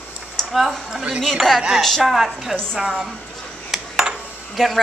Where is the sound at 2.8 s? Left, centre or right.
Centre.